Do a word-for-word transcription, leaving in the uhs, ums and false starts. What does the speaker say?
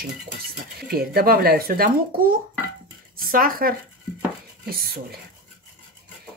Очень вкусно. Теперь добавляю сюда муку, сахар и соль.